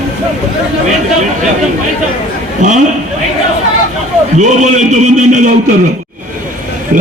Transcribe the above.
లోపల ఎంతమంది అన్నా తాగుతారు.